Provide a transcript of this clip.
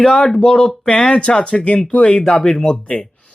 বিরাট বড় প্যাঁচ আছে কিন্তু এই দাবির মধ্যে।